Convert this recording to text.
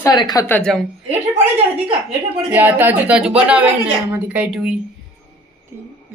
સારે ખાતા જાઉં. હેઠે પડી જાય દીકા, હેઠે પડી જાય. આ તાજું તાજું બનાવે ને એમાંથી કાઢ્યું ઈ.